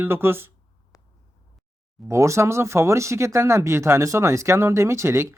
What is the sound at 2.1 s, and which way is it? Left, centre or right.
Speech, right.